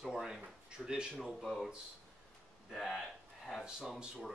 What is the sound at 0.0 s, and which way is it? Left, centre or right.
Speech, centre.